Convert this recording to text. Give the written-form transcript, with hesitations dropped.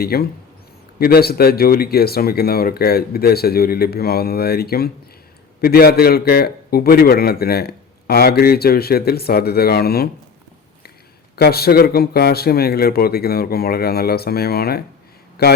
വിദേശത്ത് ജോലിക്ക് ശ്രമിക്കുന്നവർക്ക് വിദേശ ജോലി ലഭ്യമാകുന്നതായിരിക്കും. വിദ്യാർത്ഥികൾക്ക് ഉപരിപഠനത്തിന് ആഗ്രഹിച്ച വിഷയത്തിൽ സാധ്യത കാണുന്നു. കർഷകർക്കും കാർഷിക മേഖലയിൽ പ്രവർത്തിക്കുന്നവർക്കും വളരെ നല്ല സമയമാണ്.